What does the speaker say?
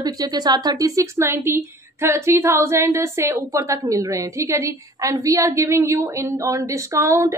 Picture के साथ 3690, 3000 से ऊपर तक मिल रहे हैं, ठीक है जी। And we are giving you in on discount।